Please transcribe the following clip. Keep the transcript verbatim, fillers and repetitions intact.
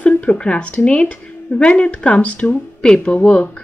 Procrastinate when it comes to paperwork.